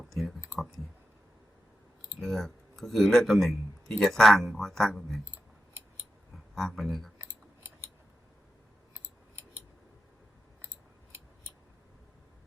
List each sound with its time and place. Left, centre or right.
0.1 s speech: centre
2.2 s speech: centre
6.3 s speech: centre
9.0 s a sound: right